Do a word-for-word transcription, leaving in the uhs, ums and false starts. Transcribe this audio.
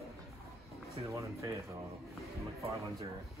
See the one in Fayetteville. The McFarlands are.